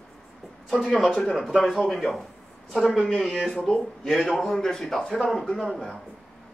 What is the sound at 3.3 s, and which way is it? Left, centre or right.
Speech, centre.